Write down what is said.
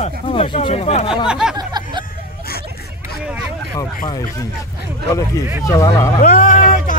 Olha lá, gente, olha lá, olha lá. Rapaz, gente. Olha aqui, gente, olha lá, olha lá.